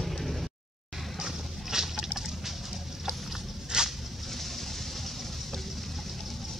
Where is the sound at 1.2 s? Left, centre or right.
Centre.